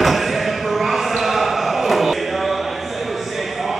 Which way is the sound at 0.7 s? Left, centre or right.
Centre.